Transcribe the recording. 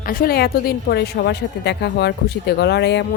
আসলে এতদিন পরে সবার সাথে দেখা হওয়ার খুশিতে গলার এমন।